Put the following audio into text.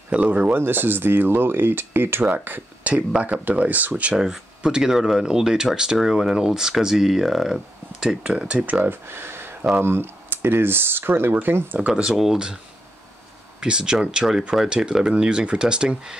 Hello everyone, this is the Lo8 8-track tape backup device, which I've put together out of an old 8-track stereo and an old SCSI tape drive. It is currently working. I've got this old piece of junk Charlie Pride tape that I've been using for testing.